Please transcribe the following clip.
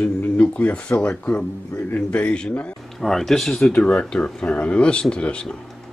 Nucleophilic invasion. All right, this is the director apparently. Listen to this now.